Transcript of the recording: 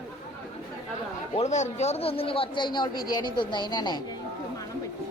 ഓള് വെറുംചോറ് തിന്ന്, ഇനി കുറച്ച് കഴിഞ്ഞാൽ ഓള് ബിരിയാണി തിന്നു. അതിനാണേ.